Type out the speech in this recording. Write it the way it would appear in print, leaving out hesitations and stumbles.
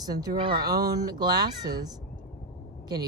And through our own glasses. Can you